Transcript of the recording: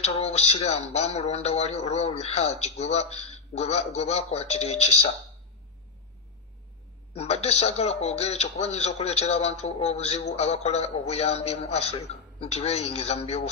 Lw'Obusiraamu bamulonda wali olwa Haji gwe bakwatira ekisa. Mbadde saagala kwogera ekyo kuba nyinza okuleetera abantu obuzibu abakola obuyambi mu Africa nti beeyingiza mu.